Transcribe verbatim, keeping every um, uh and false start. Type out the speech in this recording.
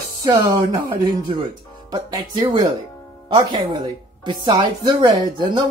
So not into it. But let's hear Willie. Okay, Willie. Besides the reds and the